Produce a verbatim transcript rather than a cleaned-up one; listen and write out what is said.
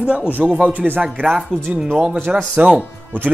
O jogo vai utilizar gráficos de nova geração.